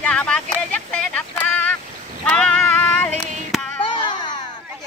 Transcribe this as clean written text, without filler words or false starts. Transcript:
Nhà bà kia dắt xe đạp ra. Alibaba.